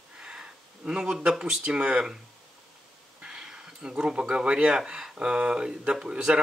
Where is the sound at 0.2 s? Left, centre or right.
Centre.